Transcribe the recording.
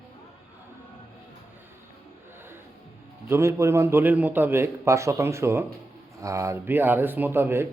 জমির পরিমাণ দলিল মোতাবেক 5 শতাংশ আর বিআরএস মোতাবেক।